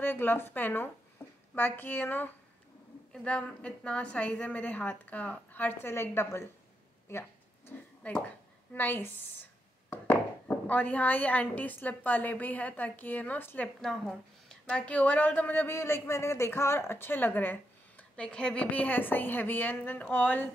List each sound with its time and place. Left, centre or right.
0.0 s a woman's voice: left
3.1 s a woman's voice: centre; by 6.5 s left
7.1 s a sound: left
8.0 s a woman's voice: centre
13.7 s a woman's voice: centre; by 20.4 s left